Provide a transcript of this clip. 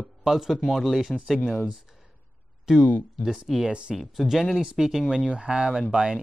Pulse width modulation signals to this ESC. So generally speaking, when you have and buy an